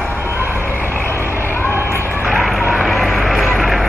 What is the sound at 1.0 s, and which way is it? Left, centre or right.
Frog, left.